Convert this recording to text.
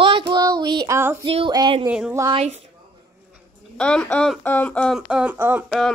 What will we all do and in life?